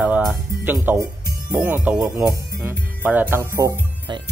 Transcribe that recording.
Chân tụ, 4 con tụ lọc nguồn, hoặc là tăng phô. Đấy.